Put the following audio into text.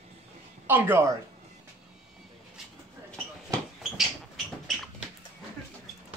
On guard.